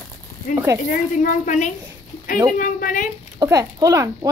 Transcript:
Okay. Is there anything wrong with my name? Anything wrong with my name? Okay, hold on.